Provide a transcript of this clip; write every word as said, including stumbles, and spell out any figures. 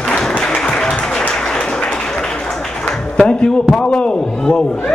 Thank you, Apollo. Whoa.